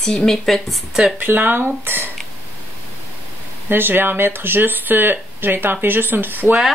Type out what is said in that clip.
Mes petites plantes. Là, je vais en mettre juste, je vais étamper juste une fois.